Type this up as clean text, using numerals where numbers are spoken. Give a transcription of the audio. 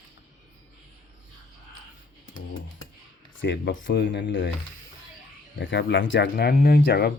โอ้ เศษ buffer นั้นเลย นะครับ หลังจากนั้นเนื่องจากว่า